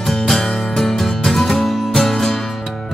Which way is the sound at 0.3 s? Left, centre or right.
Centre.